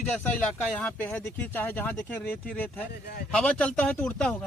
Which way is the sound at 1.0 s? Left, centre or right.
Left.